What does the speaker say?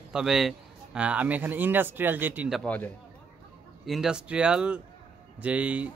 তবে আমি এখানে ইন্ডাস্ট্রিয়াল যে টিনটা পাওয়া যায়, ইন্ডাস্ট্রিয়াল যেই